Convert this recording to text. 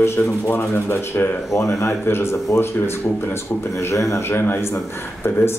Još jednom ponavljam da će one najteže zapošljive skupine, skupine žena, žena iznad 50